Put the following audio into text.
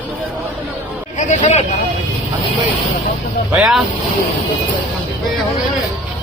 ভাইয়া।